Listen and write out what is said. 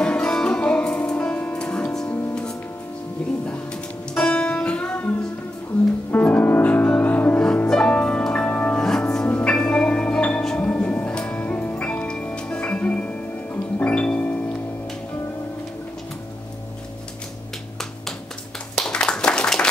Hát ru, hát ru những bạn không con, hát ru, hát ru cho những bạn không con.